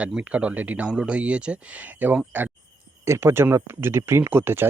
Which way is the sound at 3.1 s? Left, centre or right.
Right.